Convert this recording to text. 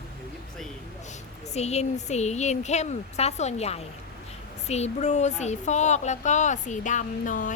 24 สียีนสียีนเข้มซะส่วนใหญ่ สี blue สีฟอกแล้วก็สีดำน้อย